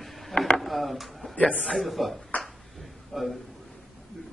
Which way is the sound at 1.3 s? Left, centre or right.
Left.